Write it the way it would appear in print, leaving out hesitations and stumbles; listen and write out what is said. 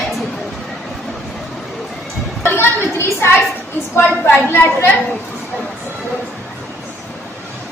Polygon with three sides is called quadrilateral.